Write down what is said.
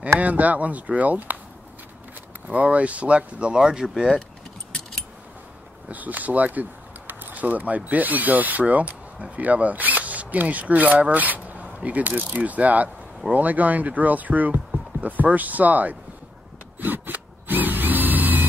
And that one's drilled. I've already selected the larger bit. This was selected so that my bit would go through. If you have a skinny screwdriver, you could just use that. We're only going to drill through the first side.